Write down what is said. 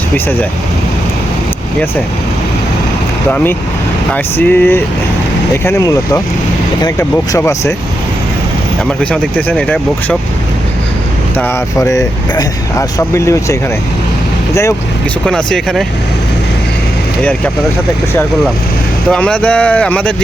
পিছিয়ে যায়, ঠিক আছে। তো আমি আসছি এখানে মূলত, এখানে একটা বুকশপ আছে, আমার পিছনে দেখতেছেন এটা বুকশপ। তারপরে আর সব বিল্ডিং হচ্ছে এখানে। যাই হোক, কিছুক্ষণ আছি এখানে, এই আর কি আপনাদের সাথে একটু শেয়ার করলাম। তো আমাদের।